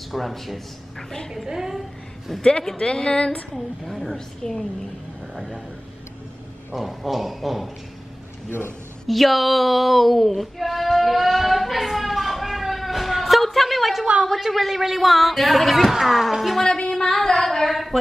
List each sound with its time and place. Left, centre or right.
0.1 s a woman's voice: centre
2.8 s a woman's voice: centre
3.5 s a woman's voice: centre
4.4 s a woman's voice: centre
5.3 s a man's voice: centre
6.7 s a woman's voice: centre
8.5 s speech: left
9.0 s a sound: centre
14.5 s a woman's voice: centre
16.5 s a woman's voice: centre
16.9 s a sound: centre